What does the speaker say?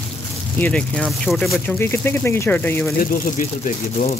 ये देखें आप, छोटे बच्चों की कितने कितने की शर्ट है ये वाली? ये 220 रुपए की।